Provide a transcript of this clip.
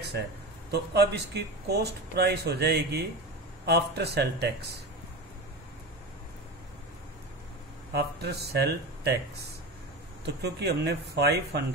है। तो अब इसकी कॉस्ट प्राइस हो जाएगी after sale tax, after sale tax. तो क्योंकि हमने 500।